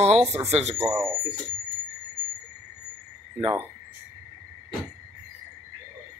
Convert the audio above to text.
Health or physical health? No.